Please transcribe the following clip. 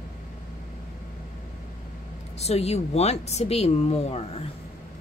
So you want to be more.